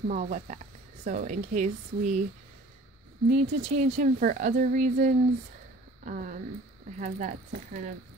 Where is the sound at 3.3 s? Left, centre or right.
Right.